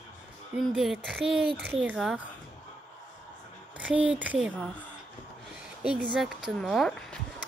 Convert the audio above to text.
Une des très très rares. Très très rares. Exactement.